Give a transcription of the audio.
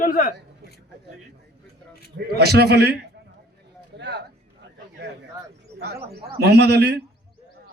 Ashraf Ali, Mohammed Ali.